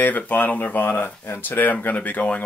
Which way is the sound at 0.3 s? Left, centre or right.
Left.